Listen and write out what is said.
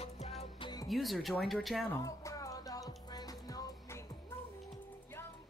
User joined your channel.